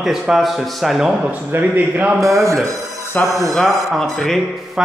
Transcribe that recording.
Espace salon. Donc, si vous avez des grands meubles, ça pourra entrer.